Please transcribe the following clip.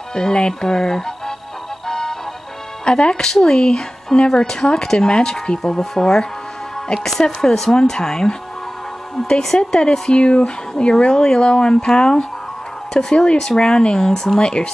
Later. I've actually never talked to magic people before, except for this one time. They said that if you're really low on POW, to feel your surroundings and let your